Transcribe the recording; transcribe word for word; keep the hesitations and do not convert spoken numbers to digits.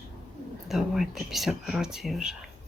Давайте після операції вже.